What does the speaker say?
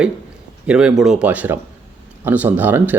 23వ పాశురం అనుసంధానం చేద్దాం.